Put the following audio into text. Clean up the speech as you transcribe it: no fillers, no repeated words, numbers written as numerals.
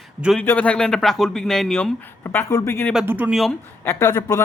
যদি তবে থাকলে একটা প্রাকল্পিক ন্যায় নিয়ম। প্রাকল্পিকের এবার দুটো নিয়ম, একটা হচ্ছে প্রধান।